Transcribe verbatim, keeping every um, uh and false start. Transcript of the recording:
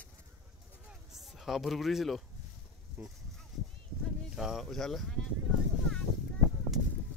हाँ भुरभुरी से लो। हाँ उछालना।